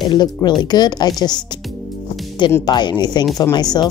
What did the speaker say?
It looked really good. I just didn't buy anything for myself.